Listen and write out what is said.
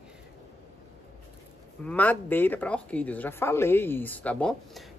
Madeira para orquídeas. Eu já falei isso, tá bom?